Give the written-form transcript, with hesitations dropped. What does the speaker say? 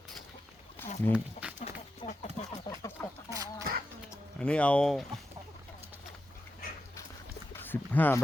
นี่ อันนี้เอา 15